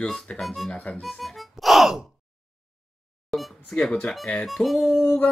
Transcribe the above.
ジュースって感じな感じですね。次はこちら、冬